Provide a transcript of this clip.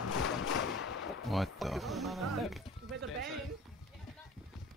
What the fuck? With a bang.